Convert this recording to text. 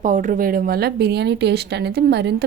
powder వేయడం వల్ల biryani taste అనేది మరింత